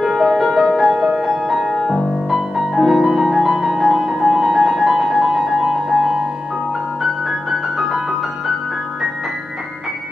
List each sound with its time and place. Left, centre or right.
0.0 s music: centre
0.9 s music: centre
7.0 s music: centre